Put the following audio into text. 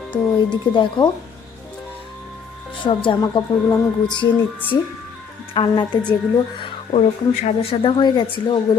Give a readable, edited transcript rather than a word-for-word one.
তো এইদিকে দেখো সব জামা কাপড়গুলো আমি গুছিয়ে নিচ্ছি। আলনাতে যেগুলো ওরকম সাদা সাদা হয়ে গেছিলো ওগুলো।